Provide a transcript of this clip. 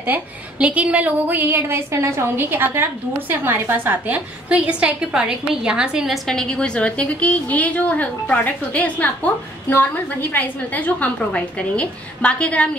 हैं। लेकिन मैं लोगों को यही एडवाइस करना चाहूँगी कि अगर आप दूर से हमारे पास आते हैं तो इस टाइप के प्रोडक्ट में यहाँ से इन्वेस्ट करने की कोई ज़रूरत नहीं, क्योंकि ये जो प्रोडक्ट होते हैं इसमें आपको नॉर्मल वही प्राइस मिलता है जो हम प्रोवाइड करेंगे। बाकी अगर आप